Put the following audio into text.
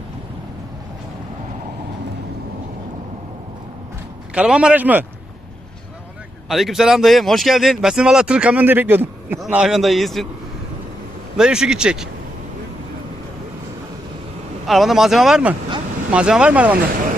Kahramanmaraş mı? Aleykümselam dayım. Hoş geldin. Ben seni valla tır kamyon diye bekliyordum. Ne yapıyorsun dayı, iyisin? Dayı şu gidecek. Arabanda malzeme var mı? Malzeme var mı arabanda?